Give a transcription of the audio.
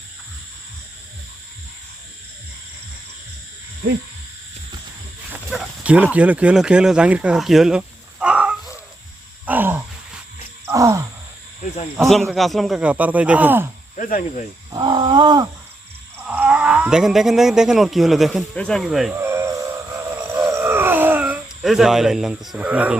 কি হলো, কি হলো, কি হলো, কি হলো জাহাঙ্গীর কাকা, কি হলো? আসলাম কাকা, আসলাম কাকা, তাড়াতাড়ি দেখেন। এই জাহাঙ্গীর ভাই। দেখেন, দেখেন, দেখেন, দেখেন ওর কি হলো, দেখেন। এই জাহাঙ্গীর ভাই, এই লা ইলাহা ইল্লা আনতা সুবহানাকা।